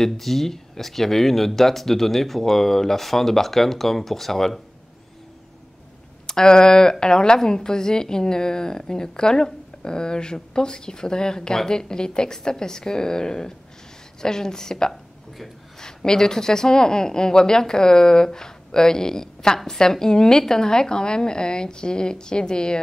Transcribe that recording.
Dit, est-ce qu'il y avait eu une date de donnée pour la fin de Barkhane comme pour Serval? Alors là, vous me posez une colle. Je pense qu'il faudrait regarder les textes parce que ça, je ne sais pas. Okay. Mais de toute façon, on voit bien que... il m'étonnerait quand même qu'il y ait des...